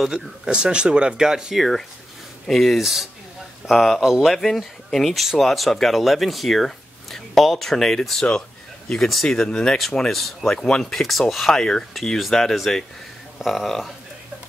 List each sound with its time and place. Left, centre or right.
0.1 s speech: centre
1.6 s speech: centre
4.0 s speech: centre
4.3 s speech: centre
8.3 s a sound: centre
9.5 s speech: centre
10.1 s speech: centre
11.5 s speech: centre
11.9 s speech: centre